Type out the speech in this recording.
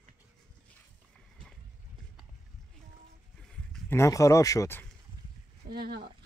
این هم خراب شد.